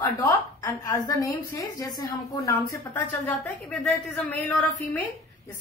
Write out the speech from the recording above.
A dog, and as the name says, जैसे हमको नाम से पता चल जाता है कि whether it is a male or a female.